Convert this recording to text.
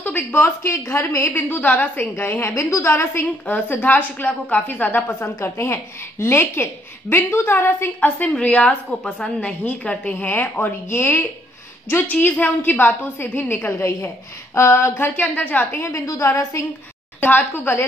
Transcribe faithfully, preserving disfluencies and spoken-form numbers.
तो big boss के घर में बिंदु दारा सिंह गए हैं। बिंदु दारा सिंह सिद्धार्थ शुक्ला को काफी ज्यादा पसंद करते हैं, लेकिन बिंदु दारा सिंह असीम रियाज को पसंद नहीं करते हैं और ये जो चीज है उनकी बातों से भी निकल गई है। घर के अंदर जाते हैं बिंदु दारा सिंह, सिद्धार्थ को गले।